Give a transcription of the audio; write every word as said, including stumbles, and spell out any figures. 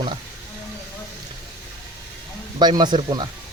পোনা, বাইম মাছের পোনা।